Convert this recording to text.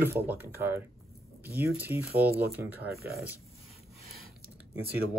Beautiful looking card. Beautiful looking card, guys. You can see the